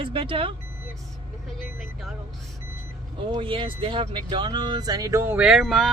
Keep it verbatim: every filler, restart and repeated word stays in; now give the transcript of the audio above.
Is better? Yes, because there's McDonald's. Oh yes, they have McDonald's and you don't wear mask.